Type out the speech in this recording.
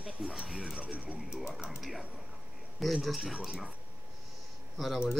La piedra del mundo ha cambiado. Bien, ya está. Ahora volvemos.